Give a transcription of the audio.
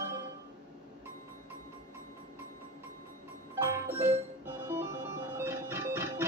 (no speech)